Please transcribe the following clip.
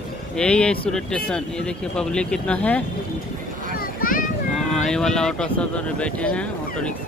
यही है सूरत स्टेशन। ये देखिए पब्लिक कितना है। हाँ, ये वाला ऑटो सब बैठे हैं, ऑटो रिक्शा।